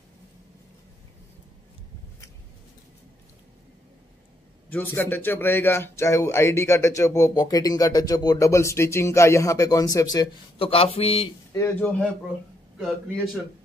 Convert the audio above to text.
जो उसका टचअप रहेगा, चाहे वो आईडी का टचअप हो, पॉकेटिंग का टचअप हो, डबल स्टिचिंग का यहाँ पे कॉन्सेप्ट है, तो काफी ये जो है क्रिएशन।